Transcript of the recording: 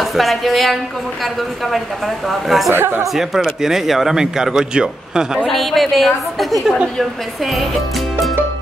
Para que vean cómo cargo mi camarita para todas partes. Exacto, siempre la tiene y ahora me encargo yo. Oli, bebés. Porque cuando yo empecé.